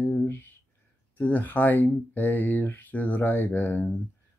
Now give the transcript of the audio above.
To the high pace to driven.